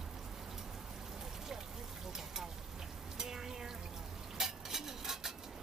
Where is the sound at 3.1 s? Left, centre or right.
Centre.